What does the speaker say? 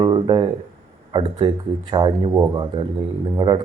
നിങ്ങളുടെ അടുത്തേക്ക് ചാഞ്ഞു പോകാതെ അല്ലെങ്കിൽ നിങ്ങളുടെ.